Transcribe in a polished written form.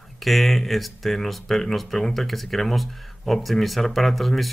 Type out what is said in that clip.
Que nos pregunta que si queremos optimizar para transmisión.